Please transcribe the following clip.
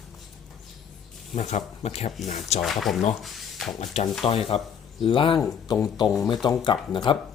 มาครับมาแคปหน้าจอครับผมเนาะของอาจารย์ต้อยครับ ล่างตรงๆไม่ต้องกลับนะครับ